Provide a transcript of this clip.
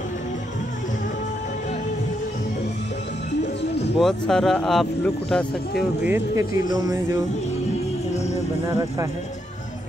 बहुत सारा आप लुत्फ़ उठा सकते हो रेत के टीलों में जो इन्होंने बना रखा है।